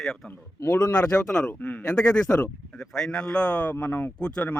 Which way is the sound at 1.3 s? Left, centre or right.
Centre.